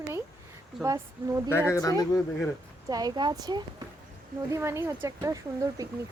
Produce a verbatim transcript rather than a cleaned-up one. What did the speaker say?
নেই, বাস নদী আছে, জায়গা আছে। নদী মানেই হচ্ছে একটা সুন্দর পিকনিক।